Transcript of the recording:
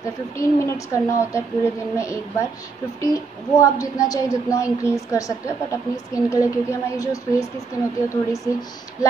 15 minutes करना होता है पूरे दिन में एक बार। 50 वो आप जितना चाहे जितना इंक्रीज़ कर सकते हो, बट अपनी स्किन के लिए, क्योंकि हमारी जो फेस की स्किन होती है वो थोड़ी सी।